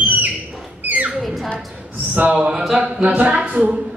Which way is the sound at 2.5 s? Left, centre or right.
Centre.